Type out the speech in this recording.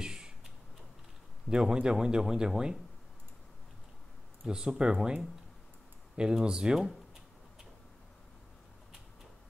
Deu ruim, deu ruim, deu ruim, deu ruim. Deu super ruim. Ele nos viu.